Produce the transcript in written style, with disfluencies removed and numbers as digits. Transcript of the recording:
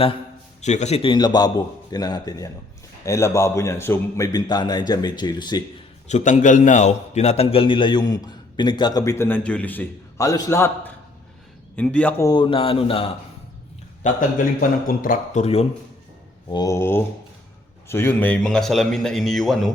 So kasi ito yung lababo. Tingnan natin yan. Oh. Ayan lababo niyan. So may bintana yan dyan, may jalousie. So tanggal na oh. Tinatanggal nila yung pinagkakabitan ng jalousie. Halos lahat. Hindi ako na ano na tatanggalin pa ng contractor yon. Oo. So yun, may mga salamin na iniwan, oh.